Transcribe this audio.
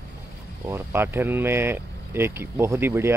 और पाटन में एक बहुत ही बढ़िया।